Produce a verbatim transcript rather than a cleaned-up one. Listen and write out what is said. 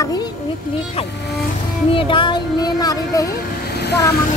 Weekly খাই। মেয়েটাই মেয়ে নারী দেহি পড়া।